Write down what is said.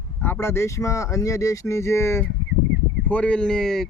આપણા દેશમાં અન્ય દેશની જે ફોર વ્હીલની.